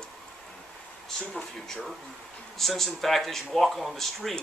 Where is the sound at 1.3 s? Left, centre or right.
Centre.